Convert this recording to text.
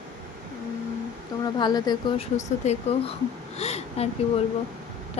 তোমরা ভালো থেকো, সুস্থ থেকো, আর কি বলবো।